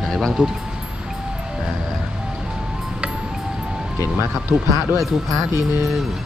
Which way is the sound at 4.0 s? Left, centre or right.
Right.